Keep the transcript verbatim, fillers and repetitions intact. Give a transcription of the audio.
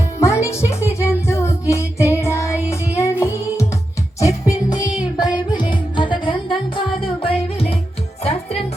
మనిషికి జంతువుకి తేడా ఇది అని చెప్పింది బైబిలే. మత గ్రంథం కాదు బైబిలే, శాస్త్రం.